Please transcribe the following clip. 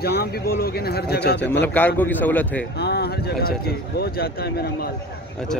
जहाँ भी बोलोगे ना हर जगह। अच्छा, मतलब कार्गो की सहूलत है। हाँ, हर जगह। अच्छा, बहुत जाता है मेरा माल। अच्छा।